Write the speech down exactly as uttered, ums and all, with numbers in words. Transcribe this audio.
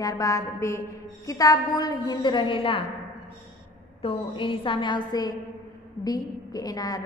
ત્યારબાદ બે, કિતાબુલ હિન્દ રહેલા, તો એની સામે આવશે ડી કે એના.